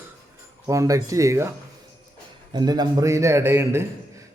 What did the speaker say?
Contact ചെയ്യുക. എന്റെ number ഇതിൽ ഇടയുണ്ട്.